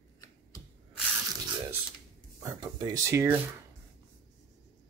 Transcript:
This. I put base here.